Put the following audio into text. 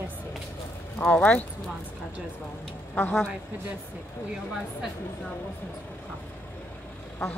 A ovaj? Porcelanska džezva unutra. Aha. Ovaj je 50, tu je ovaj set za bosansku kafu. Aha.